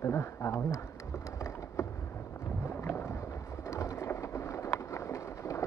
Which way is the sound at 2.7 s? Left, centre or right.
Left.